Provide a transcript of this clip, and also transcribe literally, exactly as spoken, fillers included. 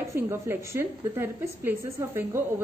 Finger flexion, the therapist places her finger over